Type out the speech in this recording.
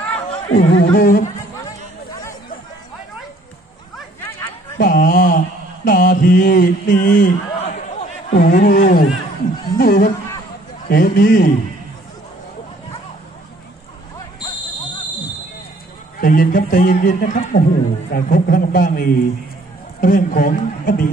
โอ้โหดูครับ มา นาทีนี้ โอ้โห ดูครับ เกมนี้ ใจเย็นครับใจเย็นๆนะครับโอ้โหการคบครั้งกันบ้างนี่ เรื่องของอดีต